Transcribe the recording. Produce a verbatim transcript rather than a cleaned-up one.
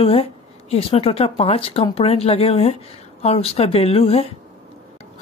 है। इसमें टोटल पांच कंपोनेंट लगे हुए हैं और उसका वैल्यू है।